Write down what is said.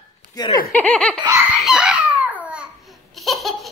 Get her.